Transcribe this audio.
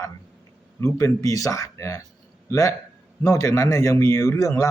รหรือเป็นปีศาจนะ และนอกจากนั้นเนี่ยยังมีเรื่องเล่า